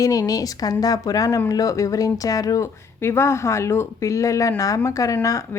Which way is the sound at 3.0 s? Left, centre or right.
Left.